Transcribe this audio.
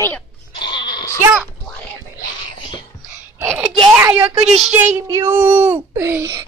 Yeah. Dad, I'm gonna save you.